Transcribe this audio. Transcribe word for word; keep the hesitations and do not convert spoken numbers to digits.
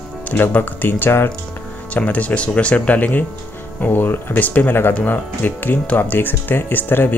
तो लगभग तीन चार चम्मच इस पर शुगर सिरप डालेंगे और अब इस पर मैं लगा दूंगा व्हिप क्रीम। तो आप देख सकते हैं इस तरह।